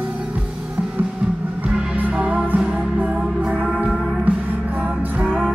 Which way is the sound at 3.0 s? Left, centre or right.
Right.